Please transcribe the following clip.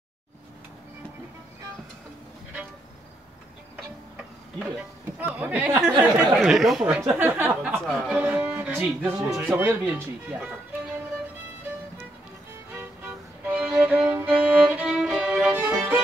You do it. Oh, okay. Go for it. What's G. This is, so we're gonna be in G, yeah. Okay.